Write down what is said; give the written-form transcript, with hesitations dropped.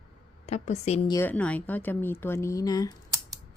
ถ้าเปอร์เซ็นต์เยอะหน่อยก็จะมีตัวนี้นะ